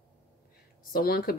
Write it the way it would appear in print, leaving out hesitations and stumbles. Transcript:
Someone could